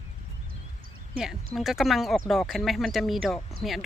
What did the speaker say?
เนี่ยมันก็กำลังออกดอกเห็นไหมมันจะมีดอกเนี่ย